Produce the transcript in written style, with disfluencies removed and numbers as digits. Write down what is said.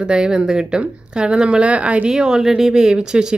ചെറുതായി വെന്ത് കിട്ടും. കാരണം നമ്മൾ അരി ഓൾറെഡി വേവിച്ച് വെച്ചിരിക്കും.